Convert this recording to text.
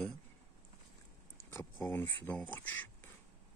Qopqog'ini ustidan oqib tushib.